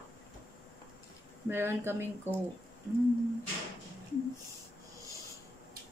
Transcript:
Meron kaming Coke.